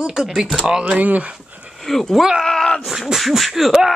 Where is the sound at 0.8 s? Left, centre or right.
Right.